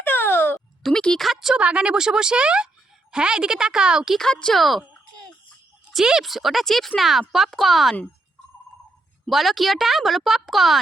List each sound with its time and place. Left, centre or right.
0.0 s a sound: left
0.8 s speech: centre
1.2 s speech: centre
1.5 s speech: centre
4.2 s speech: centre
4.5 s speech: centre
5.9 s speech: centre
9.3 s speech: centre